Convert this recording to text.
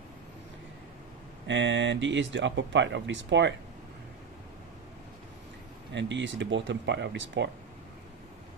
And this is the upper part of this port, and this is the bottom part of this port.